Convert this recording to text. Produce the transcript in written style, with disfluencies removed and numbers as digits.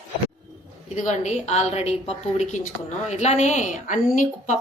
ఇదిగోండి, ఆల్రెడీ పప్పు ఉడికించుకున్నాం. ఇట్లానే అన్ని.